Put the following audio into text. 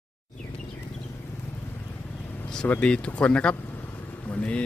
สวัสดีทุกคนนะครับ วันนี้